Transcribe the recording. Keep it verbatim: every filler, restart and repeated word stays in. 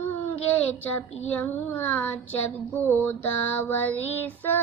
Gange च यमुना च गोदावरी।